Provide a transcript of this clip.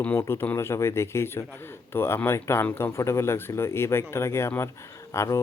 মোটু তোমরা সবাই দেখেইছো। তো আমার একটু আনকমফোর্টেবল লাগছিলো। এই বাইকটার আগে আমার আরও।